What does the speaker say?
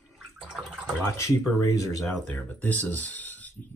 A lot cheaper razors out there, but this is,